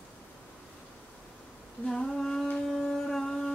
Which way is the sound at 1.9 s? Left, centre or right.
Centre.